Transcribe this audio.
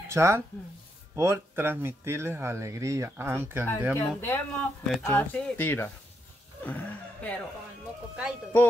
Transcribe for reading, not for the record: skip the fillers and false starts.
Luchar por transmitirles alegría, aunque andemos hechos tiras. Pero con el moco caído.